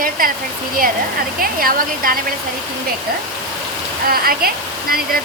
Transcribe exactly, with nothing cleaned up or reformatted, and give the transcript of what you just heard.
ಹೇಳ್ತಾರೆ ಫ್ರೆಂಡ್ಸ್ ಹಿರಿಯರು. ಅದಕ್ಕೆ ಯಾವಾಗಲೂ ದಾನೆ ಬೇಳೆ ಸರಿ ತಿನ್ನಬೇಕು. ಹಾಗೆ ನಾನು ಇದರ.